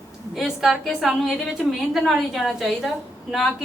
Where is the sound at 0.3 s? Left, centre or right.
Centre.